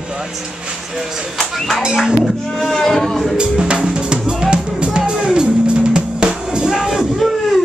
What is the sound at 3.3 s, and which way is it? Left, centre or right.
Drum, right.